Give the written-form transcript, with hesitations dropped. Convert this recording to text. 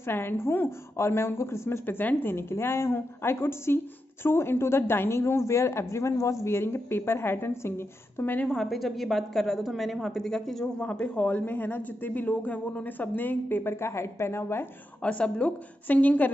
Friend हूँ और मैं उनको क्रिसमस प्रेजेंट देने के लिए आया हूँ। I could see through into the dining room where everyone was wearing a paper hat and singing. तो मैंने वहाँ पे जब ये बात कर रहा था तो मैंने वहाँ पे देखा कि जो वहाँ पे हॉल में है ना, जितने भी लोग हैं वो उन्होंने सबने पेपर का हैट पहना हुआ है और सब लोग सिंगिंग कर।